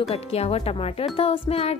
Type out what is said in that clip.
Cut किया हुआ टमाटर था उसमें ऐड।